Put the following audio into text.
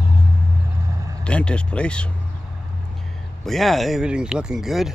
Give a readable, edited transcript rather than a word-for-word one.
Dentist place. But yeah, everything's looking good.